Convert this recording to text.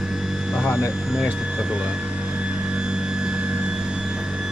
Vähän nestettä tulee.